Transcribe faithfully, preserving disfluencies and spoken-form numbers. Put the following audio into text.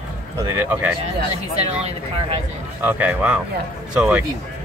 Oh, they did? Okay. Yeah, and then he said only the car has it. Okay, wow. Yeah. So like.